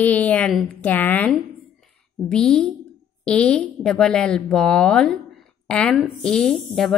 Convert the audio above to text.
CAN can, BALL ball, MALL।